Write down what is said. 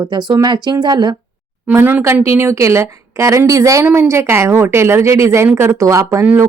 होत्या. So matching झालं म्हणून कंटिन्यू केलं. कारण डिझाईन म्हणजे काय हो, टेलर जे डिझाईन करतो आपण.